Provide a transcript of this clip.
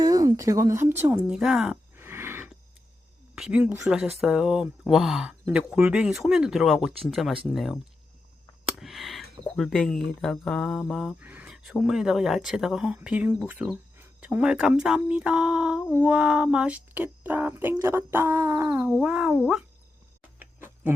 길 건너 3층 언니가 비빔국수를 하셨어요. 와, 근데 골뱅이 소면도 들어가고 진짜 맛있네요. 골뱅이에다가 막 소면에다가 야채에다가 비빔국수 정말 감사합니다. 우와, 맛있겠다. 땡 잡았다. 와우.